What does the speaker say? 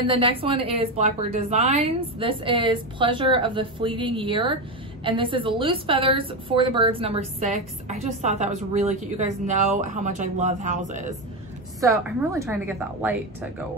And the next one is Blackbird Designs. This is Pleasure of the Fleeting Year. And this is Loose Feathers for the Birds number 6. I just thought that was really cute. You guys know how much I love houses. So I'm really trying to get that light to go